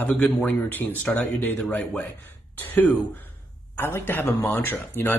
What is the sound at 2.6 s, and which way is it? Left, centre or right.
Speech, left.